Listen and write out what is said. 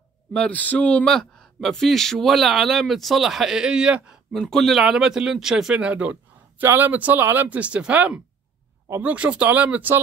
مرسومة، مفيش ولا علامة صلاة حقيقية من كل العلامات اللي أنتم شايفينها دول. في علامة صلاة علامة استفهام، عمرك شفت علامة صلاة؟